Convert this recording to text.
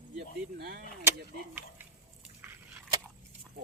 เหยียบดินนะเหยียบดิน